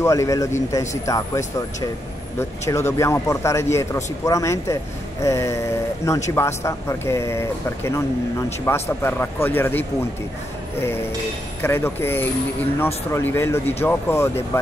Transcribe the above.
A livello di intensità, questo ce lo dobbiamo portare dietro sicuramente, non ci basta perché non ci basta per raccogliere dei punti. Credo che il nostro livello di gioco debba